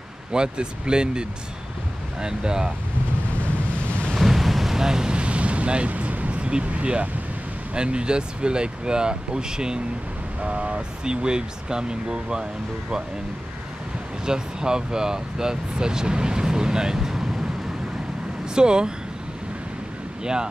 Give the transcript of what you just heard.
What a splendid and nice night sleep here, and you just feel like the ocean sea waves coming over and over, and you just have that such a beautiful night. So yeah.